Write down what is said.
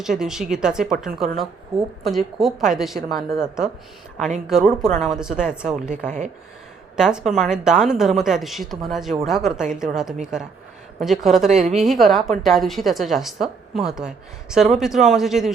दिवशी गीताचे पठण करणं खूप म्हणजे खूप फायदेशीर मानलं जातं आणि गरुड पुराणामध्ये सुद्धा याचा उल्लेख आहे. त्याचप्रमाणे दान धर्म त्या दिवशी तुम्हाला जेवढा करता येईल तेवढा तुम्ही करा. म्हणजे खरं तर एरवीही करा, पण त्या दिवशी त्याचं जास्त महत्त्व आहे. सर्व पितृ अमावास्येच्या दिवशी.